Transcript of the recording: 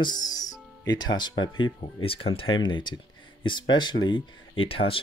It touched by people is contaminated, especially it touched.